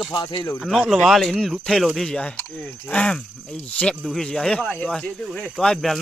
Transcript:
Pha thei lou. Anot lou a le in lut thei lou di ji ai. Ei jep du hi ji ai. Tua ai bel.